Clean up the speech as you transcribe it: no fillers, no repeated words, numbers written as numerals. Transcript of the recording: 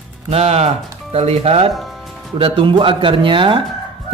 Nah, kita lihat udah tumbuh akarnya.